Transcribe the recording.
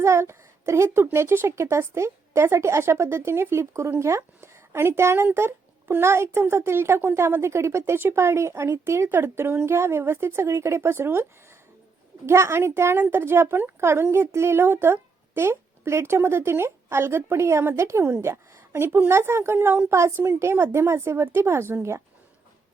जाल तर हे तुटण्याची शक्यता असते, त्यासाठी अशा पद्धतीने फ्लिप करून घ्या. आणि त्यानंतर पुन्हा एक चमचा तेल टाकून त्यामध्ये कढीपत्त्याची पाने आणि तीळ तडतडून घ्या, व्यवस्थित सगळीकडे पसरवून घ्या. आणि त्यानंतर जे आपण काढून घेतलेलं होतं ते प्लेटच्या मदतीने अलगदपणे यामध्ये ठेवून द्या आणि पुन्हा झाकण लावून 5 मिनिटे मध्यम आचेवरती भाजून घ्या.